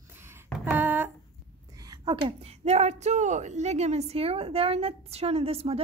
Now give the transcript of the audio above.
Okay, there are two ligaments here. They are not shown in this model.